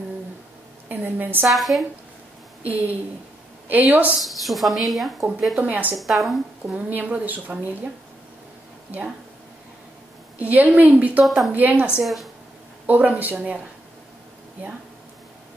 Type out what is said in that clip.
En el mensaje, y ellos, su familia completo, me aceptaron como un miembro de su familia, ¿ya? Y él me invitó también a hacer obra misionera, ¿ya?